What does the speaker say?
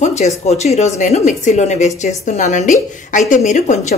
చేసుకోవచ్చు. ఈరోజు నేను మిక్సీలోనే వేసి చేస్తున్నానండి. అయితే మీరు కొంచెం